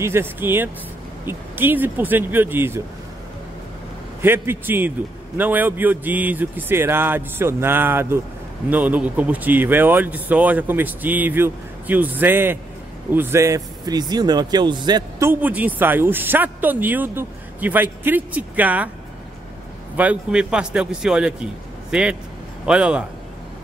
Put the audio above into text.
S500 e 15% de biodiesel. Repetindo, não é o biodiesel que será adicionado no combustível, é óleo de soja comestível que o Zé Frizinho não, aqui é o Zé Tubo de Ensaio, o Chatonildo, que vai criticar, vai comer pastel com esse óleo aqui, certo? Olha lá.